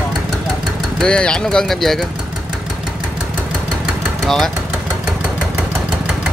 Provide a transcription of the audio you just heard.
Chưa giảm nó cân đem về cưng. Ngon á.